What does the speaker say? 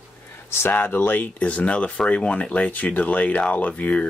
CyDelete is another free one that lets you delete all of your